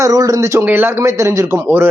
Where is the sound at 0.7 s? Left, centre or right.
Right.